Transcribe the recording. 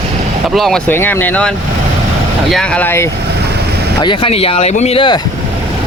รับรองว่าสวยงามแน่นอน เอายางอะไร เอายางขั้นนี้ยางอะไรบ่มีเด้อ